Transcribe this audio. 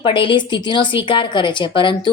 પડેલી સ્થિતિનો સ્વીકાર કરે છે, પરંતુ.